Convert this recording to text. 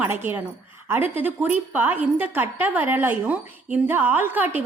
மடக்கிடணும். அடுத்தது குறிப்பாக இந்த கட்டை விரலையும் இந்த ஆள்காட்டி.